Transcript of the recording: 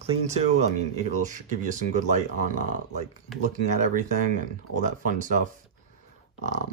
Clean to. I mean, it will give you some good light on like looking at everything and all that fun stuff.